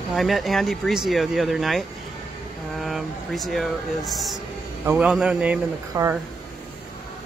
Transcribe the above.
I met Andy Brizio the other night. Brizio is a well-known name in the car